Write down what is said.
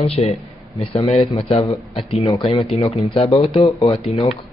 שמסמל את מצב התינוק, האם התינוק נמצא באוטו או התינוק.